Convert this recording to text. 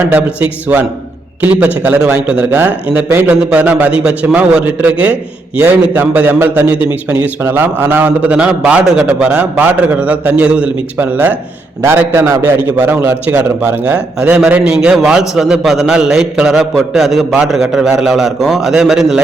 661 கிளிப்பச்சை colour வாங்கிட்டு வந்திருக்கேன். இந்த பெயிண்ட் வந்து பார்த்தீங்கன்னா நம்ம அதிகபட்சமாக ஒரு லிட்டருக்கு 750 ml தண்ணி ஊற்றி மிக்ஸ் பண்ணி யூஸ் பண்ணலாம். ஆனால் வந்து பார்த்தீங்கன்னா பார்டர் கட்ட போகிறேன். பார்டர் கட்டுறதால தண்ணி எதுவும் இதில் மிக்ஸ் பண்ணல. டேரெக்டாக நான் அப்படியே அடிக்க போகிறேன். உங்களுக்கு அடிச்சு காட்டுறேன் பாருங்கள். அதே மாதிரி நீங்கள் வால்ஸில் வந்து பார்த்தீங்கன்னா லைட் கலராக போட்டு அதுக்கு பார்டர் கட்டுற வேறு லெவலாக இருக்கும். அதே மாதிரி இந்த